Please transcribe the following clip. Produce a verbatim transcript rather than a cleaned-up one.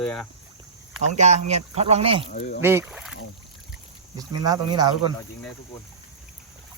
เลยนะ ของจาเงียบพัดวังนี่ เออ ดีก บิสมิลลาห์ตรงนี้นะทุกคน จริงเลยทุกคน